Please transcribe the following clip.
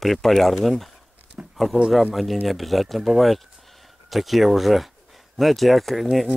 Приполярным округам они не обязательно бывают. Такие уже, знаете, я